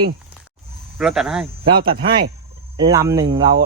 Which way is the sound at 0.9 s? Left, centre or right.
Centre.